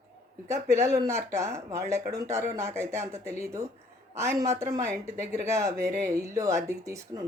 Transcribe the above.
ఇంకా పిల్లలు ఉన్నారట, వాళ్ళు ఎక్కడ ఉంటారో నాకైతే అంత తెలియదు. ఆయన మాత్రం మా ఇంటి దగ్గరగా వేరే ఇల్లు అద్దెకి తీసుకుని.